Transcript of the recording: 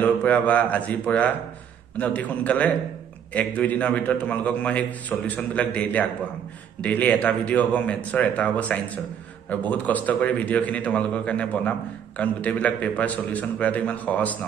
কাইলৈৰ পৰা বা আজিৰ পৰা, মানে অতি সোনকালে 1-2 দিনৰ ভিতৰত তোমালোকক মই সেই চলিউশ্যনবিলাক ডেইলি আগবঢ়াম। ডেইলি এটা ভিডিঅ' হ'ব মেথছৰ, এটা হ'ব ছায়েন্সৰ। আৰু বহুত কষ্ট কৰি ভিডিঅ'খিনি তোমালোকৰ কাৰণে বনাম, কাৰণ গোটেইবিলাক পেপাৰ চলিউশ্যন কৰাটো ইমান সহজ নহয়।